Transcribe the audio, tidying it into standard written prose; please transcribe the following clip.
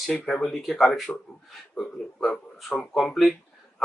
সেই ফ্যামিলিকে correction complete.